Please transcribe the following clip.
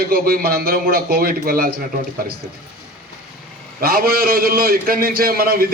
పోయి మనందరం కూడా కోవిడ్కి వెళ్ళాల్సినటువంటి పరిస్థితి. రాబోయే రోజుల్లో ఇక్కడి నుంచే మనం.